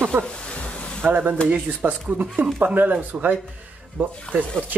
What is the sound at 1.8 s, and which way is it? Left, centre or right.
Speech, right.